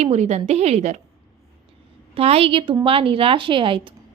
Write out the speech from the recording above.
ಮುರಿದಂತೆ ಹೇಳಿದರು. ತಾಯಿಗೆ ತುಂಬ ನಿರಾಶೆಯಾಯಿತು.